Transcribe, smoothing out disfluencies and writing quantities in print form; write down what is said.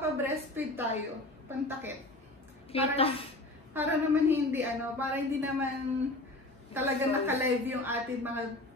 Pa-breastfeed tayo. Pantakip. Kita. Para naman hindi, ano, para hindi naman talaga naka-live yung ating mga